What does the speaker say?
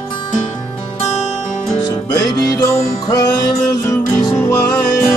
So baby, don't cry, there's a reason why.